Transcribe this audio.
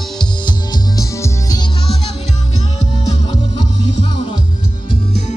สีขาวเด้อพี่น้องเด้อ ขอดูท่าสีข้าวหน่อย